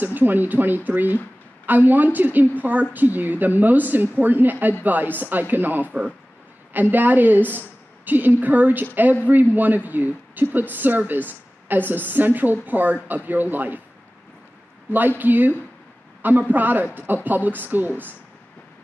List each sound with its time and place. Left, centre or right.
0.0 s a woman's voice: right
14.9 s speech: right